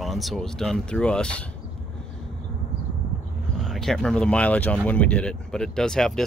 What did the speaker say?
On, so it was done through us. I can't remember the mileage on when we did it, but it does have disc